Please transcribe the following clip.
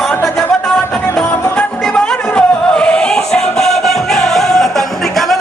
మాట జవదాటని రాములంటి వాడురో. తండ్రి కల.